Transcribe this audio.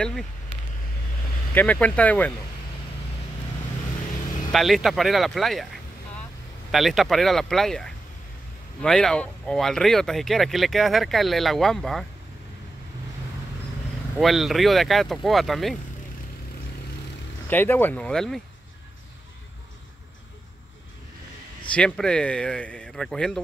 Delmi? ¿Qué me cuenta de bueno? ¿Está lista para ir a la playa? ¿Está lista para ir a la playa? No ir o al río, tan siquiera. Aquí le queda cerca el Aguamba. O el río de acá de Tocoa también. ¿Qué hay de bueno, Delmi? Siempre recogiendo.